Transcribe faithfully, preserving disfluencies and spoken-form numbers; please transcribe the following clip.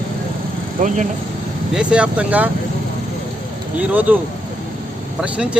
దేశవ్యాప్తంగా ఈరోజు ప్రశ్నించే.